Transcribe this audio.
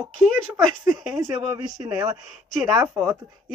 Pouquinho de paciência, eu vou vestir nela, tirar a foto.